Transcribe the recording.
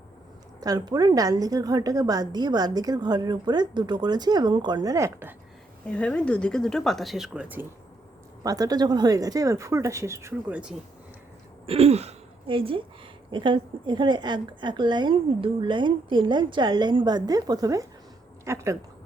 তারপরে ডান দিকের ঘরটাকে বাদ দিয়ে বাঁ দিকের ঘরের উপরে দুটো করেছি এবং কর্নারে একটা। এভাবে দুদিকে দুটো পাতা শেষ করেছি। পাতাটা যখন হয়ে গেছে, এবার ফুলটা শেষ শুরু করেছি। এই যে এখানে এখানে এক লাইন, দু লাইন, তিন লাইন, চার লাইন বাদ দিয়ে প্রথমে একটা।